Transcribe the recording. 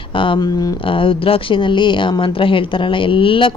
ರುದ್ರಾಕ್ಷಿನಲ್ಲಿ ಮಂತ್ರ ಹೇಳ್ತಾರಲ್ಲ, ಎಲ್ಲ.